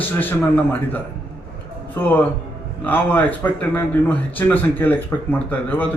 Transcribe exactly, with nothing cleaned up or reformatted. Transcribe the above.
Registration ಅನ್ನು ಮಾಡಿದ್ದಾರೆ. So ನಾವು ಎಕ್ಸ್ಪೆಕ್ಟ್ ಏನಂದ್ರೆ ಇನ್ನೂ ಹೆಚ್ಚಿನ ಸಂಖ್ಯೆಯಲ್ಲಿ ಎಕ್ಸ್ಪೆಕ್ಟ್ ಮಾಡ್ತಾ ಇದ್ದೇವೆ. ಅದು.